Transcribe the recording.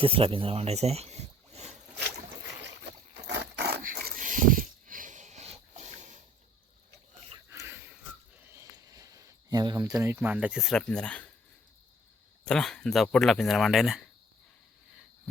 तिसरा पिंजरा मांडायचा आहे. या बघा मित्रांनो, नीट मांडला तिसरा पिंजरा. चला जाऊ पुढला पिंजरा मांडायला.